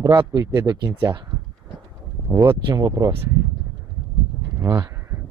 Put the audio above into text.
Обратку йти до кінця. Вот в чому вопрос. О.